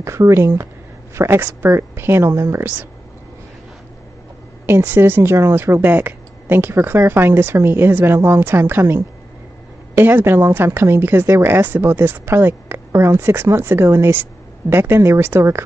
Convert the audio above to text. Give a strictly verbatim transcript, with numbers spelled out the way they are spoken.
Recruiting for expert panel members. And Citizen Journalist wrote back, "Thank you for clarifying this for me. It has been a long time coming." It has been a long time coming because they were asked about this probably like around six months ago, and they back then they were still recruiting.